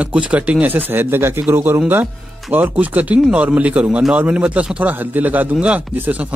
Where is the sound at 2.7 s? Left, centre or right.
Right.